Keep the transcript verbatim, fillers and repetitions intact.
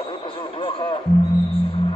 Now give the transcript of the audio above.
Duakha.